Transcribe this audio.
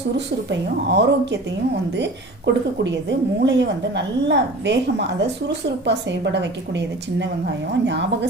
சுறுசுறுப்பையும் ஆரோக்கியத்தையும் வந்து கொடுக்கக்கூடியது. மூளையை வந்து நல்லா வேகமாக, அதாவது சுறுசுறுப்பாக செயல்பட வைக்கக்கூடியது சின்ன வெங்காயம். ஞாபக